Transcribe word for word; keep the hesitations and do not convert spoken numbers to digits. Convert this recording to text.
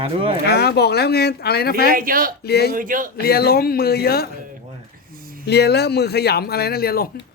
ด้วย อ่าบอกแล้วไงอะไรนะแฟ เลียเยอะ เลีย มือเยอะ เลียล้มมือเยอะ เลียเลอะมือขยำอะไรนะเลียล้ม